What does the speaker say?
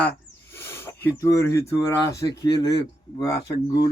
हितवर हितवर असं केलं, असं गोल.